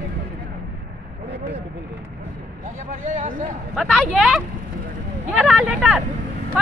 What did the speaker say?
बताइए, ये रहा लेटर।